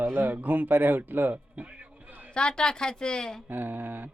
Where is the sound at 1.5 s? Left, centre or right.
Right.